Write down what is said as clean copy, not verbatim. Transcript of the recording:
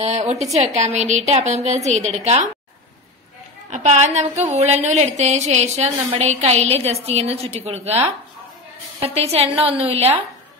ഒട്ടിച്ചു വെക്കാൻ വേണ്ടിയിട്ട്. അപ്പൊ നമുക്കത് ചെയ്തെടുക്കാം. അപ്പൊ ആദ്യം നമുക്ക് വൂളൻ നൂൽ എടുത്തതിന് ശേഷം നമ്മുടെ ഈ കയ്യിൽ ജസ്റ്റ് ഇങ്ങനെ ചുറ്റി കൊടുക്കുക. പ്രത്യേകിച്ച് എണ്ണ ഒന്നുമില്ല.